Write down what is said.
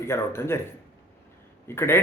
గెలవటం జరిగింది. ఇక్కడ.